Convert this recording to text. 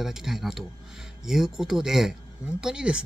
だきたいなということで、本当にです。